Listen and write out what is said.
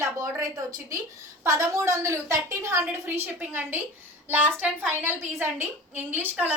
ఇలా బోర్డర్ అయితే వచ్చింది. 1300, 1300 ఫ్రీ షిప్పింగ్ అండి. Last and final piece అండి. English colour.